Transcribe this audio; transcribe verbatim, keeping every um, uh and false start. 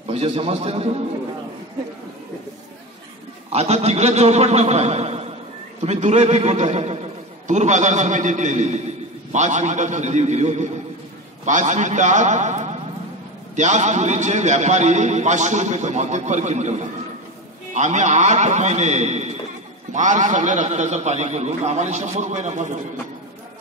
भजे समजते ना तू? आता तिकडे चौपट नफा आहे. तुम्ही तुरे पिकवताय, तूर बाजार समितीत नेली, पाच मिनिटात खरेदी विक्री होते. पाच मिनिटात त्याच तुरीचे व्यापारी पाचशे रुपये कमावते पर क्विंटल. आम्ही आठ महिने मार सगळ्या रक्ताचं पाणी करून आम्हाला शंभर रुपये नफा भेटत नाही.